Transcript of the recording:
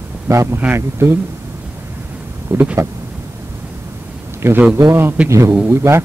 32 cái tướng của Đức Phật. Thường thường có nhiều quý bác.